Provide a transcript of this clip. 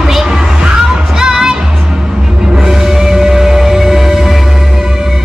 Out.